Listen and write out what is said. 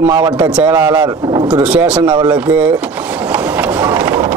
மாவட்ட செயலாளர் திரு சேஷன் அவர்களுக்கு.